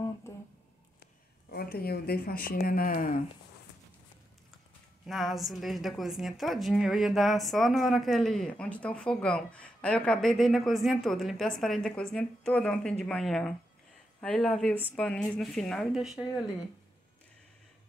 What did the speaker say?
Ontem eu dei faxina na azulejo da cozinha todinha. Eu ia dar só naquele onde tá o fogão. Aí eu acabei dei na cozinha toda, limpei as paredes da cozinha toda ontem de manhã. Aí lavei os paninhos no final e deixei ali.